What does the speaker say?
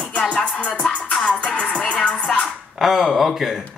He got lost in the tatas, like it's way down south. Oh, okay.